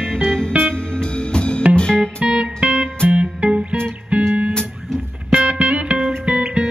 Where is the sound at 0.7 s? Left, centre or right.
Left.